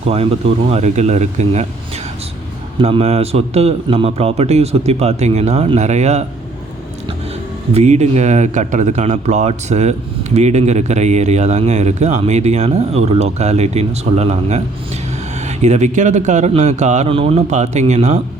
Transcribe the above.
கோயம்புத்தூரும் அருகில் இருக்குங்க. நம்ம சொத்து, நம்ம ப்ராப்பர்ட்டியை சுற்றி பார்த்திங்கன்னா நிறையா வீடுங்க கட்டுறதுக்கான பிளாட்ஸு, வீடுங்க இருக்கிற ஏரியா தாங்க இருக்குது. அமைதியான ஒரு லொக்காலிட்டின்னு சொல்லலாங்க. இதை விற்கிறதுக்கான காரணம்னு பார்த்தீங்கன்னா,